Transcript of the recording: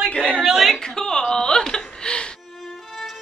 Like, they're really cool.